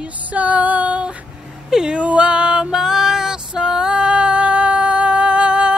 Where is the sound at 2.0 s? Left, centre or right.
Right.